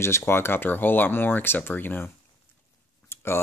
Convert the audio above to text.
Use this quadcopter a whole lot more, except for, you know,